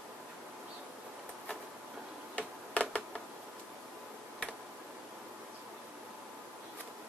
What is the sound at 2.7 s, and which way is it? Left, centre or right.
Finger snapping, centre.